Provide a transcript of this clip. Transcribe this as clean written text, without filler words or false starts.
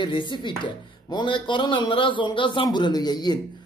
রেসিপিটা মনে করেন আপনারা জনগা জাম্বুরা লইয়া ইয়েন।